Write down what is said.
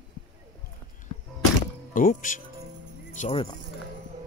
Oops. Sorry about that.